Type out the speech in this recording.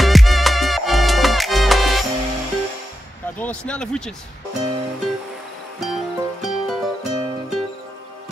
Ga door de snelle voetjes.